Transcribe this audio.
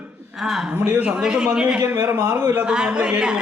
നമ്മുടെ ഈ ഒരു സന്തോഷം പങ്കുവയ്ക്കാൻ വേറെ മാർഗ്ഗമില്ലാത്തതുകൊണ്ട് നമ്മൾ കേക്ക്.